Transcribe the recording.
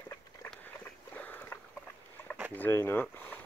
Zeyna.